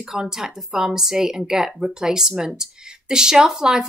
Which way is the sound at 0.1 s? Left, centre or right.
Centre.